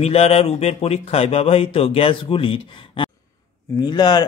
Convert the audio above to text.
Miller আর Uber পরীক্ষায় ব্যবহৃত গ্যাসগুলির Miller.